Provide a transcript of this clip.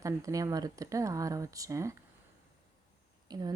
தனித்தனியாக வறுத்துட்டு ஆற வச்சேன். இது வந்து.